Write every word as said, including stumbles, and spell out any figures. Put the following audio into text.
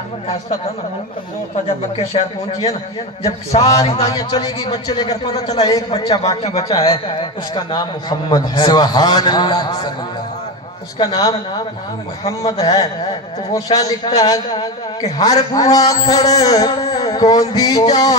ऐसा था ना, कमजोर था। जब मक्के शहर पहुंची है ना, जब सारी दाइयां चली गई बच्चे लेकर, पता चला एक बच्चा बाकी बचा है, उसका नाम मोहम्मद है। सुभान अल्लाह। उसका नाम मोहम्मद है। तो वो शाह लिखता है कि हर बुआ खड़ कोंदी जा।